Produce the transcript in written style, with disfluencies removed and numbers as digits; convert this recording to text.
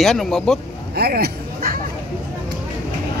Yan, umabot. Ay.